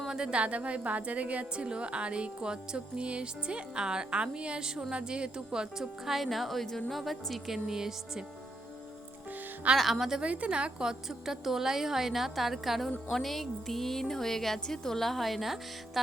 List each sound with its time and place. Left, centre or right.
0.1 s a woman's voice: centre
9.7 s speech: centre
10.2 s a woman's voice: right
11.1 s speech: centre